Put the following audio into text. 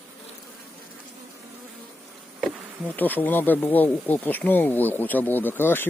Ну, то, що воно би було у корпусному вулику, це було б краще.